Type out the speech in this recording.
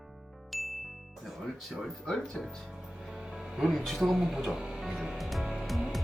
네, 옳지, 옳지, 옳지, 옳지. 여름 지석 한번 보자. 이제.